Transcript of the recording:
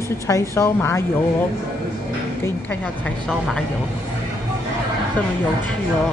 是柴烧麻油哦，给你看一下柴烧麻油，这么有趣哦。